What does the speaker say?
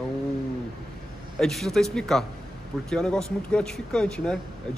É difícil até explicar, porque é um negócio muito gratificante, né?